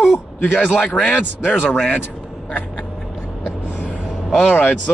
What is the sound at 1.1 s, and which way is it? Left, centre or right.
Speech, left.